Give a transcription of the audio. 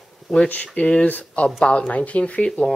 which is about 19 feet long.